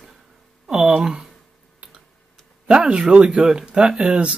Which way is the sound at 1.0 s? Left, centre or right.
Centre.